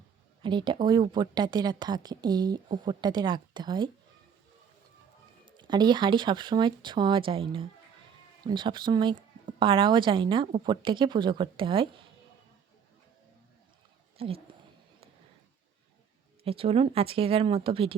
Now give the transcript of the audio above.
আর এটা ওই উপরটাতে থাকে, এই উপরটাতে রাখতে হয়। আর এই হাঁড়ি সবসময় ছোঁয়া যায় না, মানে সবসময় পাড়াও যায় না, উপর থেকে পুজো করতে হয়। চলুন আজকেকার মতো ভিডিও।